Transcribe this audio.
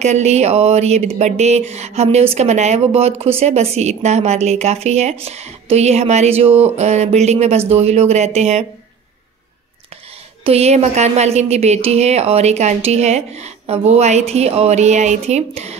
कर ली और ये बर्थडे हमने उसका मनाया, वो बहुत खुश है, बस ये इतना हमारे लिए काफ़ी है। तो ये हमारी जो बिल्डिंग में बस दो ही लोग रहते हैं। तो ये मकान मालकिन की बेटी है और एक आंटी है, वो आई थी और ये आई थी।